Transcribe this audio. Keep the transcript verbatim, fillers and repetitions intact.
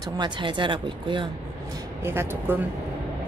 정말 잘 자라고 있고요. 얘가 조금.